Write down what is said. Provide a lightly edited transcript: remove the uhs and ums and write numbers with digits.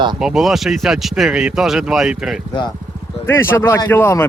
Бо було 64 і теж 2,3. Да. Ти ще 2 кілометри.